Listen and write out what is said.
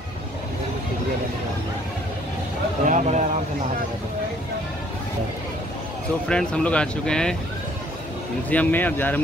तो यहाँ बड़े आराम से नहा सकते। तो फ्रेंड्स हम लोग आ चुके हैं म्यूज़ियम में, अब जा रहे हैं।